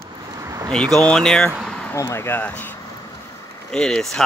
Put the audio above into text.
And you go on there, oh my gosh, it is hot.